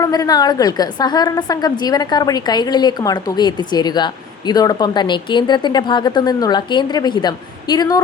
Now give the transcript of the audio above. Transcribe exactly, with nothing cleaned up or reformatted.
വരുന്ന ആളുകൾക്ക് സഹകരണ സംഘം ജീവനക്കാർ വഴി കൈകളിലേക്കുമാണ് തുക എത്തിച്ചേരുക. ഇതോടൊപ്പം തന്നെ കേന്ദ്രത്തിന്റെ ഭാഗത്തു നിന്നുള്ള കേന്ദ്രവിഹിതം ഇരുന്നൂറ്.